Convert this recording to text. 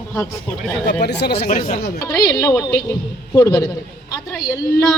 ಹಾಕ್ಸ್ಕೊಡ್ತಾ ಇದ್ದಾರೆ. ಆದ್ರೆ ಎಲ್ಲ ಒಟ್ಟಿಗೆ ಕೂಡಿ ಬರುತ್ತೆ. ಆ ಥರ ಎಲ್ಲ.